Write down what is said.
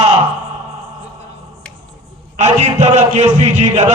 अजितदादा केसरी जी गदा.